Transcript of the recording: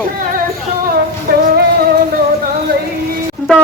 সম্বল নাই।